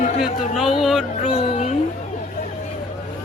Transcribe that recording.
Itu no wodung.